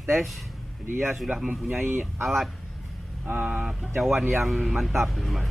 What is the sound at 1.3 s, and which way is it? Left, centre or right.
Speech, right.